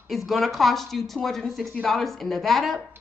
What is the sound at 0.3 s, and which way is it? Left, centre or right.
A woman's voice, centre.